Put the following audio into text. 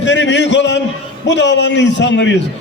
Büyük olan bu davanın insanlarıyız.